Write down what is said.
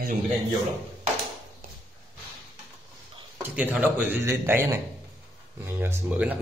Hay dùng cái này nhiều lắm. Trước tiên tháo ốc ở dưới đáy này, mình sẽ mở cái nắp.